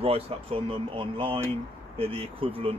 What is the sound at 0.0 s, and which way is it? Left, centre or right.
Speech, right.